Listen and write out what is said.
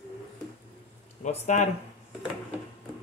Gostaram?